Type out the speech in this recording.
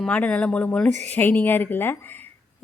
மாடு நல்லா மொழு மொழுன்னு ஷைனிங்காக இருக்குல்ல.